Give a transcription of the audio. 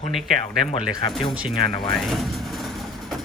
พวกนี้แกะออกได้หมดเลยครับที่หุ้มชิ้นงานเอาไว้